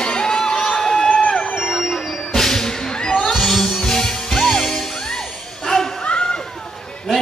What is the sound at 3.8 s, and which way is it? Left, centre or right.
Music, centre.